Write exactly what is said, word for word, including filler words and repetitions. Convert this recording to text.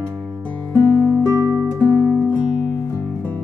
(no speech)